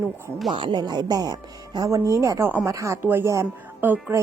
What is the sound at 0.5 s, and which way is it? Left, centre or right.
Speech, right.